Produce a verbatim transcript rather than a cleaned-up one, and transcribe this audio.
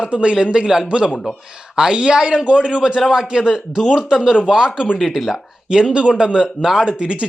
നടത്തുന്നതിൽ എന്തെങ്കിലും അത്ഭുതമുണ്ടോ? അയ്യായിരം കോടി രൂപ ചെലവാക്കിയത് ധൂർത്തെന്നൊരു വാക്ക് മിണ്ടിയിട്ടില്ല. എന്തുകൊണ്ടെന്ന് നാട് തിരിച്ചു.